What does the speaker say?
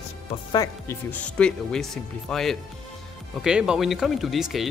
Perfect if you straight away simplify it. Okay, but when you come into this case,